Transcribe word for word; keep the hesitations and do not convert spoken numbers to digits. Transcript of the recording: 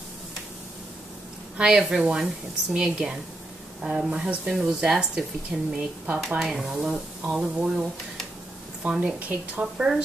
Hi everyone, it's me again. Uh, my husband was asked if we can make Popeye and olive oil fondant cake toppers.